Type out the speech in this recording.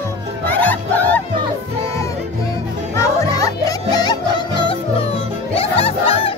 Para conocerte, ahora que te conozco, piensas.